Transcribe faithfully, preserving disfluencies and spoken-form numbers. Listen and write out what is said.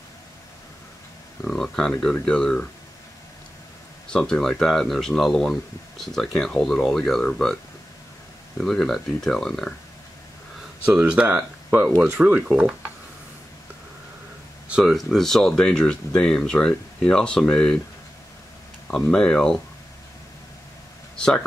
And it'll kind of go together something like that. And there's another one, since I can't hold it all together, but look at that detail in there. So there's that. But what's really cool, so it's all Dangerous Dames, right? He also made a male sacrifice.